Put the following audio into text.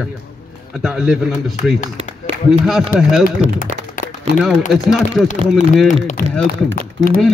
And that are living on the streets. We have to help them. You know, it's not just coming here to help them. We really